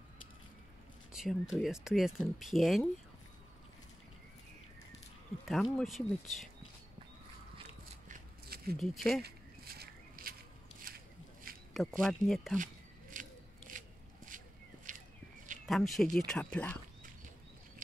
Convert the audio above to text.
Gdzie on tu jest? Tu jest ten pień. I tam musi być. Widzicie? Dokładnie tam. Tam siedzi czapla.